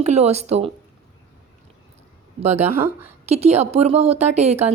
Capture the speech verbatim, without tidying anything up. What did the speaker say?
जिंकलो असतो. बघा हां, किती अपूर्व होता टिळकांचा.